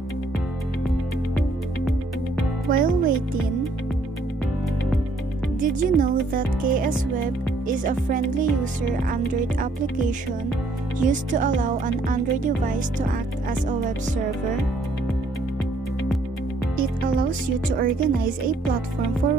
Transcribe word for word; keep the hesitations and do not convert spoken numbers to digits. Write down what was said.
While waiting, did you know that K S Web is a friendly user Android application used to allow an Android device to act as a web server? It allows you to organize a platform for